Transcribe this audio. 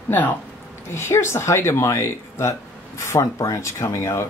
Now, here's the height of that front branch coming out.